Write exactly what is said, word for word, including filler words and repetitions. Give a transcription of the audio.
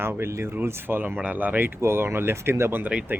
ನಾವಿಲ್ಲಿ rules follow ಮಾಡಲ್ಲ. ರೈಟ್ಗೆ ಹೋಗೋಣ, ಲೆಫ್ಟಿಂದ ಬಂದು ರೈಟ್.